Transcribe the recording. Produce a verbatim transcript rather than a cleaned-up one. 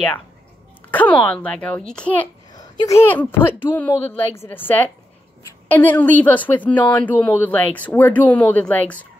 Yeah. Come on, LEGO. You can't, you can't put dual molded legs in a set and then leave us with non-dual molded legs where dual molded legs